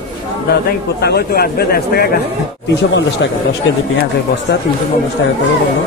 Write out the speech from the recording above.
দাদা কোথায় তো আসবে 10 টাকা, 350 টাকা 10 কেজি পেঁয়াজের বস্তা 350 টাকা করে বললো।